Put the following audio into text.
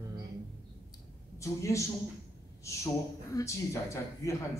主耶稣说，记载在约翰。